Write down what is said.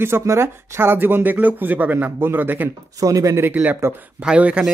কিছু আপনারা সারা জীবন দেখলেও খুঁজে পাবেন না। বন্ধুরা দেখেন, সনি ব্র্যান্ডের একটি ল্যাপটপ, ভাইও এখানে।